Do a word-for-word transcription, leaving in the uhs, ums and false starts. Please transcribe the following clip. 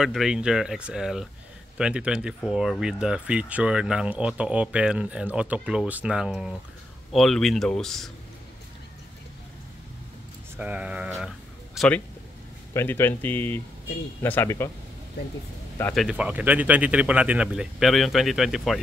Ford Ranger X L twenty twenty-four with the feature ng auto open and auto close ng all windows sa, sorry, twenty twenty three. Nasabi ko? twenty-four. Ah, twenty-four. Okay, twenty twenty-three po natin nabili. Pero yung twenty twenty-four.